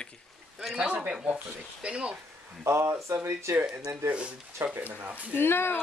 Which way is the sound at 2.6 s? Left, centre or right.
Right.